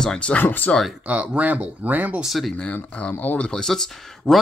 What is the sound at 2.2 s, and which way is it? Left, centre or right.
Speech, centre.